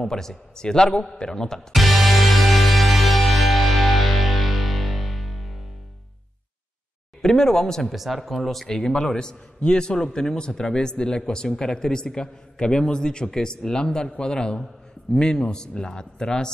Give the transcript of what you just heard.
Parece. Sí es largo, pero no tanto. Primero vamos a empezar con los eigenvalores y eso lo obtenemos a través de la ecuación característica que habíamos dicho que es lambda al cuadrado menos la